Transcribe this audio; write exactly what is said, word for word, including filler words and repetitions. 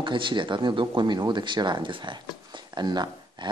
هادشي اللي عطاتني، donc ومنه داكشي راه عندي صحيح ان.